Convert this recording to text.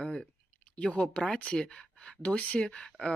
Його праці досі.